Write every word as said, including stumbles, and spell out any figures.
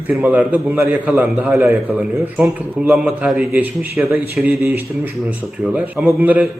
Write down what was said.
Firmalarda bunlar yakalandı, hala yakalanıyor. Son kullanma tarihi geçmiş ya da içeriği değiştirmiş ürün satıyorlar. Ama bunlara